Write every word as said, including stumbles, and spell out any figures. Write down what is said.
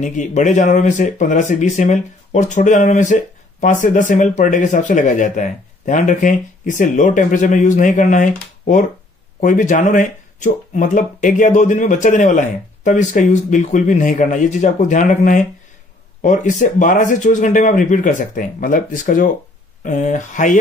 यानी कि बड़े जानवरों में से पंद्रह से बीस एम एल और छोटे जानवरों में से पांच से दस M L per day के हिसाब से लगाया जाता है। ध्यान रखें इसे लो टेम्परेचर में यूज नहीं करना है और कोई भी जानवर है जो मतलब एक या दो दिन में बच्चा देने वाला है तब इसका यूज बिल्कुल भी नहीं करना, ये चीज आपको ध्यान रखना है। और इससे बारह से चौबीस घंटे में आप रिपीट कर सकते हैं, मतलब इसका जो हाई।